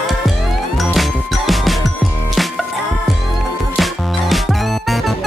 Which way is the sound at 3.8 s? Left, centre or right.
Centre.